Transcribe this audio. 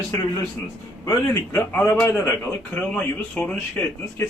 Yerleştirebilirsiniz. Böylelikle arabayla alakalı kırılma gibi sorun şikayetiniz kesinlikle.